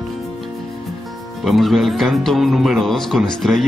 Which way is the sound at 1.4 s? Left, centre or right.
Centre.